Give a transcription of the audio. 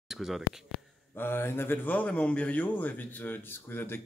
Diskouezadeg. En Avel-Vor emaomp hiziv evit diskouezadeg.